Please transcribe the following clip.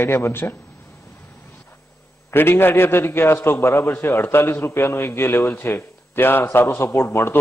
Idea બનશે? Trading idea તરીકે આ સ્ટોક બરાબર છે. 48 રૂપિયાનો એક જે લેવલ છે ત્યાં સારો સપોર્ટ મળતો.